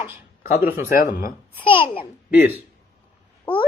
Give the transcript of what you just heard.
Kadrosunu sayalım mı? Sayalım. 1.